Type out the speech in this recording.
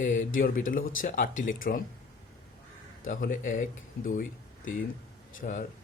D অরবিটালে হচ্ছে 8টি electron. তাহলে 1, 2, 3, 4।